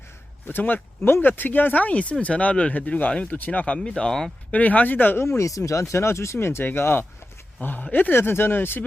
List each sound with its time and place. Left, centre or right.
0.4 s speech: left
3.8 s speech: centre
4.5 s speech: left
5.4 s speech: left
5.9 s speech: left